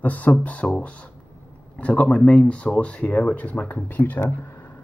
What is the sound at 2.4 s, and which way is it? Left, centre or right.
Speech, centre.